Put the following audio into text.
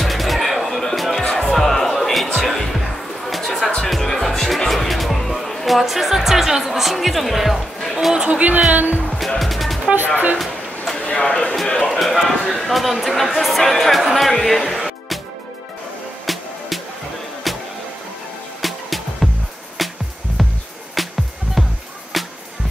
근데 오늘은 74HI 747 중에서도 신기종이야. 와, 747 중에서도 신기종이래요. 저기는 퍼스트. 나도 언젠가 퍼스트를 탈 그날을 위해.